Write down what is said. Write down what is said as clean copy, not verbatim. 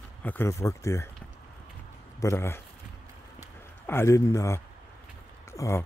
I could have worked there. But I didn't